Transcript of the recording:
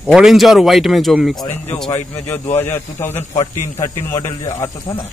Orange और white में जो मिक्स, ऑरेंज जो व्हाइट में जो 2014-13 मॉडल जो आता था ना।